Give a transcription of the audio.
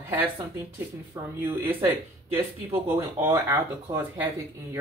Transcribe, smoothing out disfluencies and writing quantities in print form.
have something taken from you. It's like there's people going all out to cause havoc in your